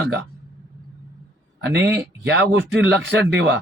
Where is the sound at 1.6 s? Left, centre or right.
Right.